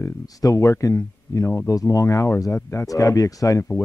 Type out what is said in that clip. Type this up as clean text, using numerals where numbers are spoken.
Still working, you know, those long hours. That's got to be exciting for